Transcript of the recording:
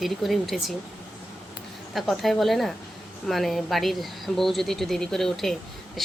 দেরি করে উঠেছি। তা কথায় বলে না, মানে বাড়ির বউ যদি একটু দেরি করে ওঠে।